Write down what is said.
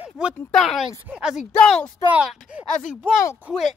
with them things, as he don't stop, as he won't quit.